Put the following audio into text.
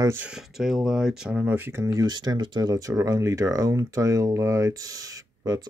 Tail lights. I don't know if you can use standard taillights or only their own tail lights, but